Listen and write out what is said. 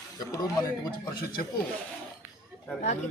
ఎప్పుడు మన ఇంటికి వచ్చి పరిస్థితి చెప్పు.